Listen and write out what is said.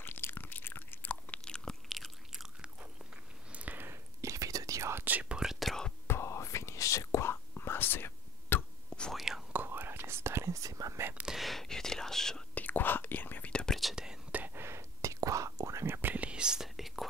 Il video di oggi purtroppo finisce qua, ma se tu vuoi ancora restare insieme a me, io ti lascio di qua il mio video precedente, di qua una mia playlist e qua.